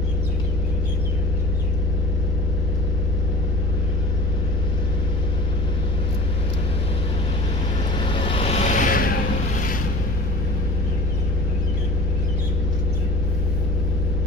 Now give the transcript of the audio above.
(no speech)